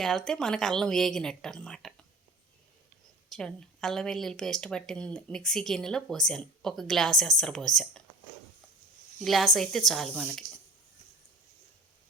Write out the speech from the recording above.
తేలితే మనకు అల్లం వేగినట్టు అనమాట. చూడండి, అల్లం వెల్లుల్లి పేస్ట్ పట్టింది మిక్సీ గిన్నెలో పోసాను. ఒక గ్లాస్ ఎసరు పోసాను. గ్లాస్ అయితే చాలు మనకి.